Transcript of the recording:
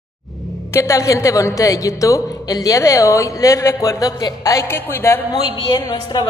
¿Qué tal, gente bonita de YouTube? El día de hoy les recuerdo que hay que cuidar muy bien nuestra